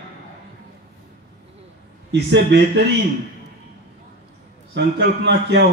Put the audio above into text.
इससे बेहतरीन संकल्पना क्या।